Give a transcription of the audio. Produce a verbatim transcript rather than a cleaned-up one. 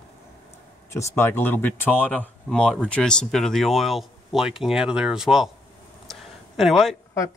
Just make it a little bit tighter, might reduce a bit of the oil leaking out of there as well. Anyway, hope